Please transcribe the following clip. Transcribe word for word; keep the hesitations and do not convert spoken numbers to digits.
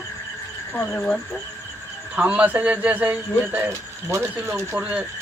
কবে বলতো? ঠাম্মা সেজে যে সেই ইয়েতে বলেছিল করবে।